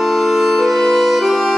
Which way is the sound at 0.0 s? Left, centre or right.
Centre.